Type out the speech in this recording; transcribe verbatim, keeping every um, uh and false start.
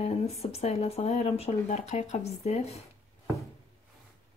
نص بصيله صغيرة مشلضه رقيقه بزاف.